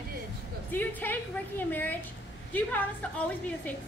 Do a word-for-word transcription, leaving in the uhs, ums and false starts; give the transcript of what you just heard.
Do you take Ricky in marriage? Do you promise to always be a faithful?